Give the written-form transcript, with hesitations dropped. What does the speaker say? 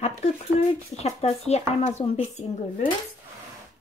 Abgekühlt. Ich habe das hier einmal so ein bisschen gelöst.